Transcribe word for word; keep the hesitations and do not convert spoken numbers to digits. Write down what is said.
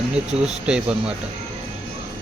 అన్ని juice type అన్నమాట.